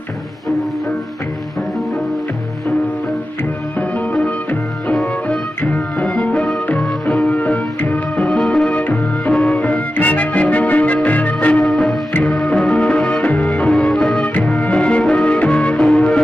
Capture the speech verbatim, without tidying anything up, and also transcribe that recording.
(no speech)